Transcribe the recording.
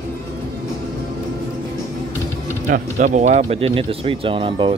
Oh, double wild, but didn't hit the sweet zone on both.